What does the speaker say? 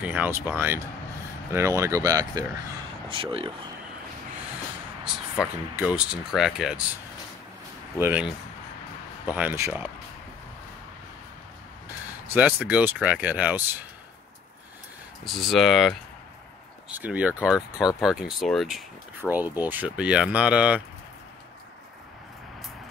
House behind, and I don't want to go back there. I'll show you. It's fucking ghosts and crackheads living behind the shop. So that's the ghost crackhead house. This is just gonna be our car parking storage for all the bullshit. But yeah, I'm not.